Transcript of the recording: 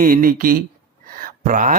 దీనికి.